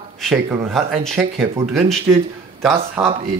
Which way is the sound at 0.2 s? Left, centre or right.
Centre.